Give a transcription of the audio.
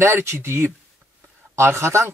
Ki deyib, arxadan.